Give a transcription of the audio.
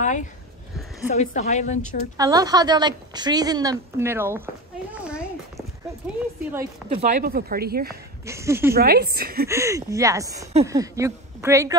So it's the Highland Church. I love how there are like trees in the middle. I know, right? But can you see like the vibe of a party here? Right? Yes. You great.